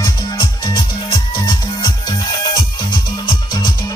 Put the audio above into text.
(no speech)